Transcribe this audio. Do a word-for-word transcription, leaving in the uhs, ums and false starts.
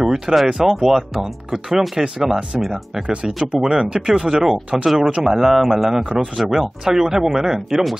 울트라에서 보았던 그 투명 케이스가 맞습니다. 네, 그래서 이쪽 부분은 티피유 소재로 전체적으로 좀 말랑말랑한 그런 소재고요. 착용을 해보면은 이런 모습.